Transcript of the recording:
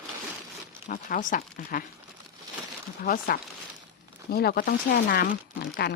มะพร้าวสับนะคะ มะพร้าวสับ นี่เราก็ต้องแช่น้ำเหมือนกัน